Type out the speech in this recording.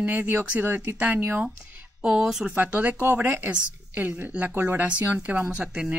Dióxido de titanio o sulfato de cobre es la coloración que vamos a tener.